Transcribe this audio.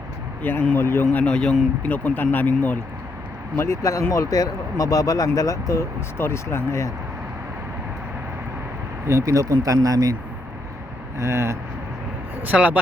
Yan ang mall, yung ano, yung pinupuntahan naming mall. Maliit lang ang mall pero mababa lang, two stories lang, ayan. Yung pinupuntahan namin. Sa labas.